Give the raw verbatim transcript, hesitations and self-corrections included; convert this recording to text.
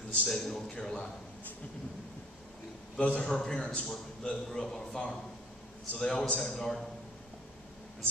In the state of North Carolina. Both of her parents were, grew up on a farm, so they always had a garden. And